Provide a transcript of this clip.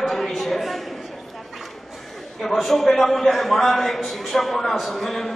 જેવી છે કે વર્ષો પહેલા હું જ્યારે મણાર એક શિક્ષકોના સંમેલનમાં.